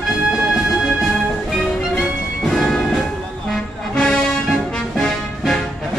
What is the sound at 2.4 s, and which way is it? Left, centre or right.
Music, centre.